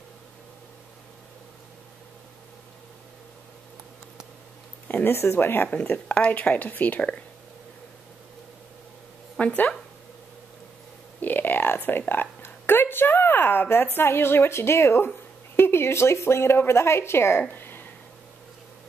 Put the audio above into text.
And this is what happens if I try to feed her. Want some? Yeah, that's what I thought. Good job! That's not usually what you do. You usually fling it over the high chair.